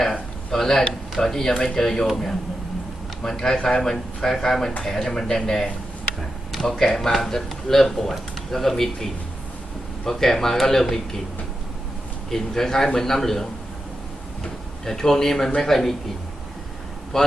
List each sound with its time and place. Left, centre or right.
0.0 s a sound: centre
1.2 s speech: centre
3.2 s speech: centre
6.6 s speech: centre
10.1 s speech: centre
12.3 s speech: centre
14.8 s speech: centre
17.1 s speech: centre